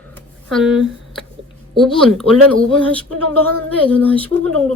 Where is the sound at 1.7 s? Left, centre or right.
Centre.